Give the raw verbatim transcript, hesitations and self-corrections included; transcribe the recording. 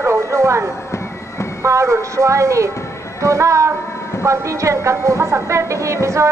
Rohluan hma rawn hruai a ni. Tuna contingent kan hmuh hmasak ber te hi Mizoram.